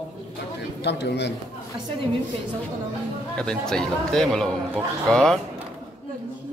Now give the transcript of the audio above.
Heta in chei loh tlem a la awm bawk a.